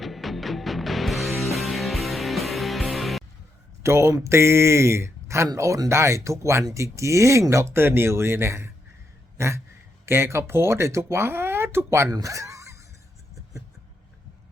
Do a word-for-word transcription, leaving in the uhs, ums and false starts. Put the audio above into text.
โจมตีท่านอ้นได้ทุกวันจริงๆดรนิวนี่นะ นะแกก็โพสต์ได้ทุกวันทุกวัน